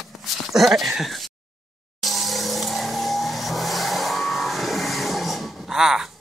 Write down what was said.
Right. Ah.